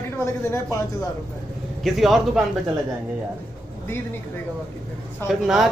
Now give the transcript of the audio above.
वाले के देने हैं 5,000 रुपए। किसी और दुकान पे चले जाएंगे यार। दीद नहीं करेगा बाकी फिर। फिर ना।